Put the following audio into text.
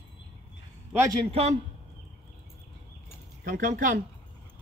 Legend, come. Come, come, come.